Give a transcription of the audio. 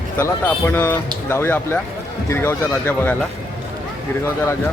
चला तर आपण जाऊया आपल्या गिरगावचा राजा बघायला. गिरगावचा राजा.